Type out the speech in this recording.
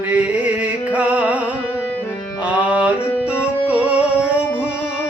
রেখা আর তো কভু।